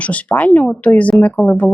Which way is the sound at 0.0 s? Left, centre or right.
Centre.